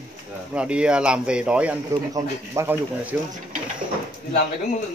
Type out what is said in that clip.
Lúc nào đi làm về đói ăn cơm không nhục, bát khao nhục này sướng. Đi làm về đúng.